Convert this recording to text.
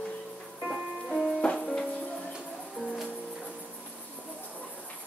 (no speech)